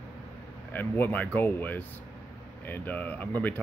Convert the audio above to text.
And what my goal was. And I'm going to be